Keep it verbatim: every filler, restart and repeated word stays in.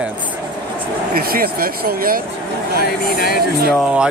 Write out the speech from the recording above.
Is she official yet? I mean, I understand. No, I.